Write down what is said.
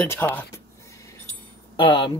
The top.